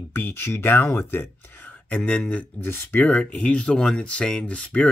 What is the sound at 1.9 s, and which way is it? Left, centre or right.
Speech, centre.